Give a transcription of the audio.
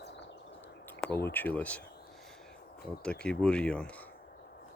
Получилося. От такий бур'ян.